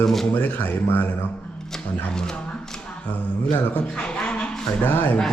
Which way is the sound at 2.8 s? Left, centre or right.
Left.